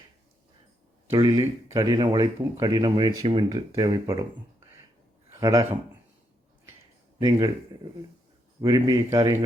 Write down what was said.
தொழிலில் கடின உழைப்பும் கடின முயற்சியும் இன்று தேவைப்படும். கடகம், நீங்கள் விரும்பிய காரியங்கள்.